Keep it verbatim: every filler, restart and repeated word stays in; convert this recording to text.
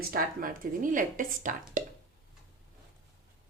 Start ಮಾಡ್ತಿದ್ದೀನಿ. Let start.